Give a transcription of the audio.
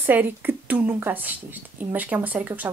Série que tu nunca assististe, mas que é uma série que eu gostava.